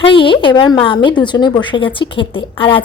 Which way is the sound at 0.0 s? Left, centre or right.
Left.